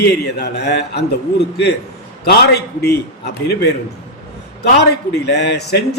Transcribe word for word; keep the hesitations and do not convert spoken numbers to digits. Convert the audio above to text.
குடியேறியதால் அந்த ஊருக்கு காரைக்குடி அப்படின்னு பேர் வந்தது. காரைக்குடியில் செஞ்ச.